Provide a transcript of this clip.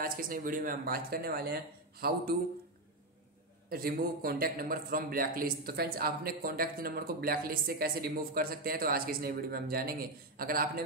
आज के इस नई वीडियो में हम बात करने वाले हैं how to remove contact number from black list. तो फ्रेंड्स, आप अपने कॉन्टैक्ट नंबर को ब्लैक लिस्ट से कैसे रिमूव कर सकते हैं, तो आज की इस नई वीडियो में हम जानेंगे। अगर आपने